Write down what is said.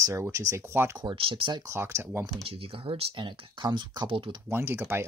Which is a quad-core chipset clocked at 1.2 gigahertz, and it comes coupled with 1 gigabyte.